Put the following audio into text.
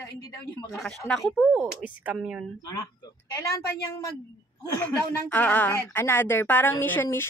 Hindi daw niya makash out. Naku po, scam yun. Kailangan pa niyang maghulog daw ng 300. Another, parang mission.